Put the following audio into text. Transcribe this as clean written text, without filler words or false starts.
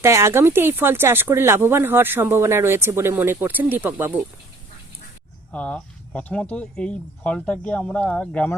তাই আগামীতে এই ফল চাষ করে লাভবান হওয়ার সম্ভাবনা রয়েছে বলে মনে করছেন দীপকবাবু। প্রথমত এই ফলটাকে আমরা গ্রামের